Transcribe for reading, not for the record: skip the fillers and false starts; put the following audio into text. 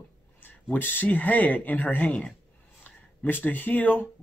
which she had in her hand. Mr. Hill